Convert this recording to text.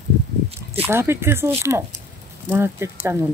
で、バーベキューソースももらってきたの。